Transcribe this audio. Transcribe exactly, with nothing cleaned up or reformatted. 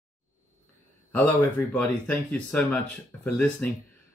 Hello, everybody. Thank you so much for listening.